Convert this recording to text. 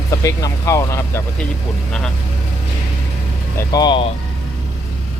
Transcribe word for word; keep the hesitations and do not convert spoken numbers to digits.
สเปคนำเข้านะครับ จากประเทศญี่ปุ่นนะฮะ แต่ก็